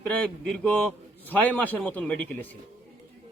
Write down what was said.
প্রায় দীর্ঘ 6 মাসের মতন মেডিকেলে ছিল।